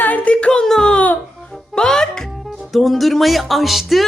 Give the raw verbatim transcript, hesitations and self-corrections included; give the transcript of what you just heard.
Verdik onu. Bak, dondurmayı açtığı